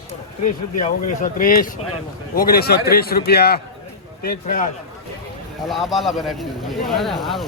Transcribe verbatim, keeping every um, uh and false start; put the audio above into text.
ત્રીસ રૂપિયા, ઓગણીસો ત્રીસ, ઓગણીસો ત્રીસ રૂપિયા તીર્થરાજ. હાલો, આ બાલા બનાવી દીધું.